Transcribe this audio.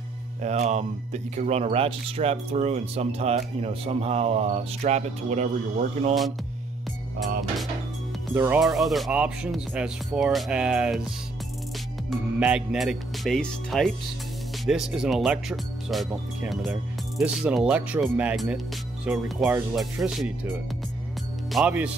that you can run a ratchet strap through and sometime, you know, somehow strap it to whatever you're working on. There are other options as far as magnetic base types. This is an electric, sorry, I bumped the camera there. This is an electromagnet, so it requires electricity to it. Obviously,